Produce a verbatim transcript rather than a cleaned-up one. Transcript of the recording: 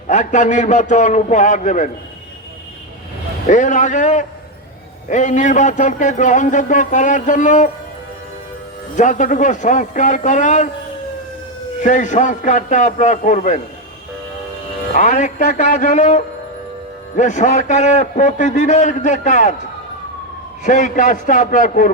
একটা নির্বাচন উপহার দেবেন। এর আগে এই নির্বাচনকে গ্রহণযোগ্য করার জন্য যতটুকু সংস্কার করার সেই সংস্কারটা আপনারা করবেন। আর একটা কাজ হলো যে সরকারের প্রতিদিনের যে কাজ, সেই কাজটা আপনারা করবেন।